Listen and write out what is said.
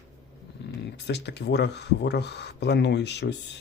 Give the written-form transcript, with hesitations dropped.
Все ж таки ворог планує щось.